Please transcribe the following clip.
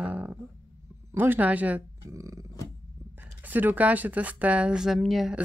Možná, že si dokážete z té země